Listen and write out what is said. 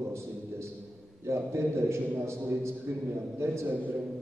Klausīties. Jā, pieteikšanās līdz 1. Decembrim.